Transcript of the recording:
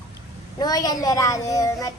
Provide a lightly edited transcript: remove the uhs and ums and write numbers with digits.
நோய்கள் வராது.